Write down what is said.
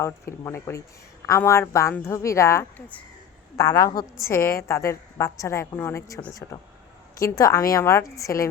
Feel মনে করি। আমার বান্ধবীরা তারা হচ্ছে তাদের বাচ্চারা এখনও অনেক ছোট ছোট, কিন্তু আমি আমার ছেলে।